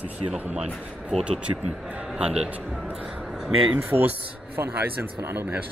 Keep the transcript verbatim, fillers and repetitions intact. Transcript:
Sich hier noch um einen Prototypen handelt. Mehr Infos von Hisense, von anderen Herstellern.